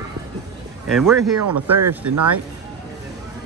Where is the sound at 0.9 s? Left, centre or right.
Centre.